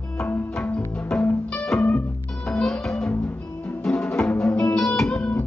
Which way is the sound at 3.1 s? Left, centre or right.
Left.